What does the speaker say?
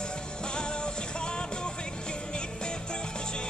Maar als je gaat, hoef ik je niet meer terug te zien.